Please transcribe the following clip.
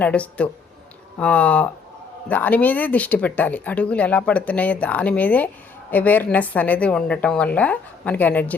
నడుస్తూ దాని మీదే దృష్టి పెట్టాలి. అడుగులు ఎలా పడుతున్నాయో దాని మీదే అవేర్నెస్ అనేది ఉండటం వల్ల మనకి ఎనర్జీ.